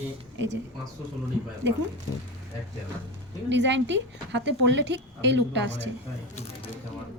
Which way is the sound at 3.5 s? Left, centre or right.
Right.